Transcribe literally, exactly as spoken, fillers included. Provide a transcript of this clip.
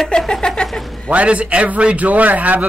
Why does every door have a